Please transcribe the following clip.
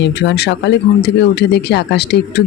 everyone, সকালে ঘুম থেকে উঠে দেখি আকাশটা একটু